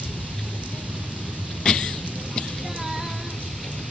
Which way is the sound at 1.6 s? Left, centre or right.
Left.